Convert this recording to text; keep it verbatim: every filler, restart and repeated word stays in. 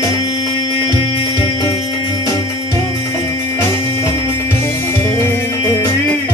(no speech)